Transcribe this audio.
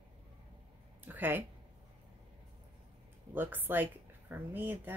Okay. Looks like for me that